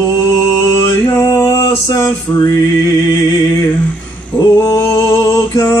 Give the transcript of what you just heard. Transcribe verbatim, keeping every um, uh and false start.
Glorious and free, oh, come.